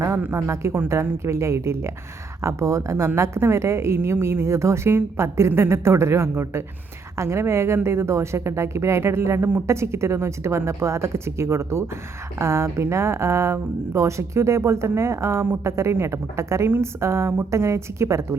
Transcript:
നന്നാക്കി കൊണ്ടുവരാൻ എനിക്ക് വലിയ ഐഡിയ ഇല്ല. അപ്പോൾ നന്നാക്കുന്നവരെ ഇനിയും ഈ നീർദോശയും പത്തിരും തന്നെ തുടരും അങ്ങോട്ട്. അങ്ങനെ വേഗം എന്ത് ചെയ്തു, ദോശയൊക്കെ ഉണ്ടാക്കി. പിന്നെ അതിന്റെ ഇടയിൽ രണ്ട് മുട്ട ചിക്കി തരുമെന്ന് വെച്ചിട്ട് വന്നപ്പോൾ അതൊക്കെ ചിക്കി കൊടുത്തു. പിന്നെ ദോശയ്ക്കും ഇതേപോലെ തന്നെ മുട്ടക്കറി തന്നെ കേട്ടോ. മുട്ടക്കറി മീൻസ് മുട്ട ഇങ്ങനെ ചിക്കി പരത്തൂല.